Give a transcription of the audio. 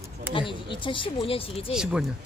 아니 2015년식이지? 15년.